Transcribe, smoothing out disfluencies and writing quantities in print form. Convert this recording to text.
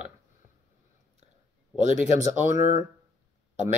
Whether he becomes an owner, a